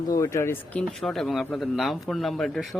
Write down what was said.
ওইটার স্ক্রিনশট এবং আপনাদের নাম, phone number, address.